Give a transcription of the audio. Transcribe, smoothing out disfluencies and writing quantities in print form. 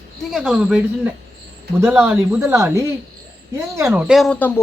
திங்கக்கிழமை போயிட்டு சொன்னேன், முதலாளி முதலாளி எங்க நோட்டு 250.